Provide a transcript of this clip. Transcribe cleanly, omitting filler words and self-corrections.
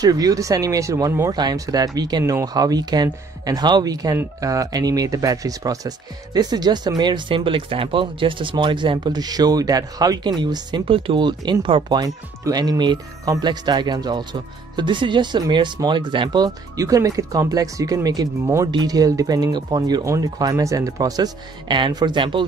Review this animation one more time so that we can know how we can animate the batteries process. This is just a mere simple example, just a small example to show that how you can use simple tool in PowerPoint to animate complex diagrams also. So this is just a mere small example. You can make it complex, you can make it more detailed depending upon your own requirements and the process. And for example,